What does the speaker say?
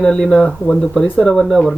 ನಲ್ಲಿನ ಒಂದು ಪರಿಸರವನ್ನು.